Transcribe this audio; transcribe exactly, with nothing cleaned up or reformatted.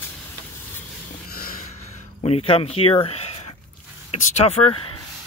When you come here, it's tougher.